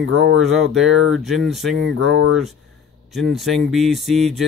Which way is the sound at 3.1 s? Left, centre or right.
Centre.